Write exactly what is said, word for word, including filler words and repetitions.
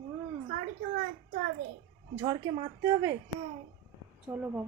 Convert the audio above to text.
ঝড়কে মারতে হবে। ঝড়কে মারতে হবে? হ্যাঁ। চলো বাবা।